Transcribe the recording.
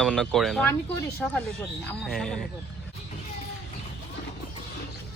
বান্না করে না। আমি করি, সকালে করি, আমার সকালে করি।